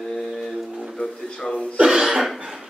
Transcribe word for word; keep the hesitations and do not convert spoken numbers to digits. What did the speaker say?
Dotyczące.